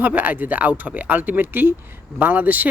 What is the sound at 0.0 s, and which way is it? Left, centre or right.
Speech, right.